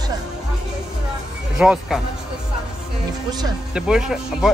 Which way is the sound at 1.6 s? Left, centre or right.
Centre.